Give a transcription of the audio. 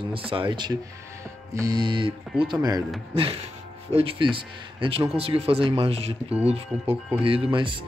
No site e puta merda. Foi difícil. A gente não conseguiu fazer a imagem de tudo, ficou um pouco corrido, mas.